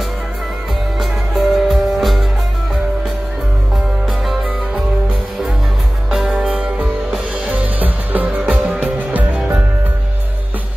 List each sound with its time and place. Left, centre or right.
0.9 s music: centre
6.0 s music: centre